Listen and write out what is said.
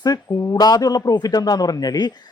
കൂടാതെയുള്ള പ്രോഫിറ്റ് എന്താന്ന് പറഞ്ഞാൽ